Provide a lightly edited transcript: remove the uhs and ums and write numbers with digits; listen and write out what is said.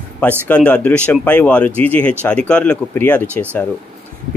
పసికందు అదృశ్యంపై వారు జీజీహెచ్ అధికారులకు ఫిర్యాదు చేశారు.